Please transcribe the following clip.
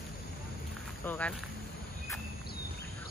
Tuh kan.